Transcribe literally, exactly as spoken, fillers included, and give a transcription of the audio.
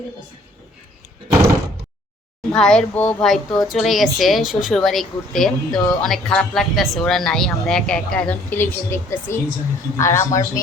ভাইয়ের বউ ভাই তো চলে গেছে শ্বশুর বাড়ি ঘুরতে, তো অনেক খারাপ লাগতেছে, ওরা নাই, আমরা একা একা এখন টেলিভিশন দেখতেছি। আর আমার মেয়ে।